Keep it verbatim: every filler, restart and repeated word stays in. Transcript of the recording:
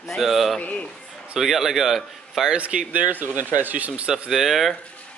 Nice So, space. So we got like a fire escape there, so we're gonna try to shoot some stuff there.